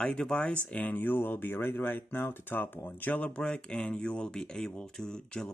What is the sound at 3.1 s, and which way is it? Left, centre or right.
Speech, centre.